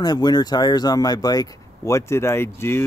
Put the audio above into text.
I have winter tires on my bike. What did I do?